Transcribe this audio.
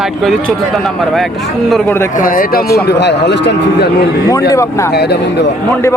Side করে দিচ্ছি। চতুর্থ নাম্বার ভাই একটা সুন্দর গরু দেখতে পাচ্ছি। এটা মুন্ডি ভাই, হলস্টাইন ফ্রিজিয়ান মুন্ডি। মুন্ডি বকনা। হ্যাঁ, এটা মুন্ডি বকনা। মুন্ডি।